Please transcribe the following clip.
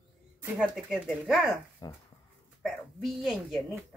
Fíjate que es delgada, pero bien llenita.